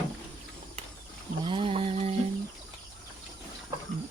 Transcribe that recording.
Yan.